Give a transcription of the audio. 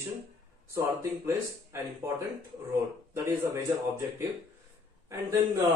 So earthing plays an important role. That is a major objective. And then